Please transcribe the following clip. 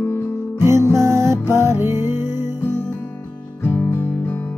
In my body.